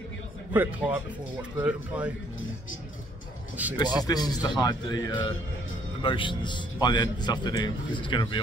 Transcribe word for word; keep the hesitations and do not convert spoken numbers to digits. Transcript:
Quick pint before we watch Burton play. We'll see what This is this is to hide the uh, emotions by the end of this afternoon, because it's going to be.